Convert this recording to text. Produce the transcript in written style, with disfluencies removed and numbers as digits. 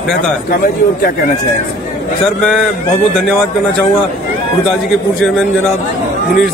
रहता है। कामा जी, और क्या कहना चाहेंगे? सर, मैं बहुत बहुत धन्यवाद करना चाहूँगा पुरकाजी के पूर्व चेयरमैन जनाब मुनीर।